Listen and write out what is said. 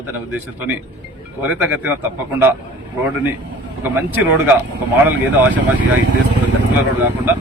అనే ఉద్దేశంతో త్వరితగతిన తప్పకుండా రోడ్డుని ఒక మంచి రోడ్డుగా, ఒక మోడల్ ఏదో ఆషామాషిగా చేసుకున్న గతుకుల రోడ్డు కాకుండా.